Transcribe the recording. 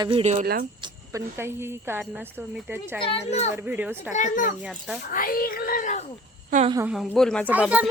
व्हिडिओला. पण काही कारणास्तव मी त्या चॅनलवर व्हिडिओज टाकत नाही आता. हां, बोल माझा बाबा.